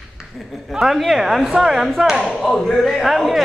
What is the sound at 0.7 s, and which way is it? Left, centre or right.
A woman's voice, centre.